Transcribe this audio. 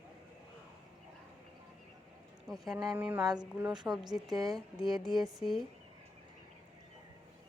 এখানে আমি মাছগুলো সবজিতে দিয়ে দিয়েছি।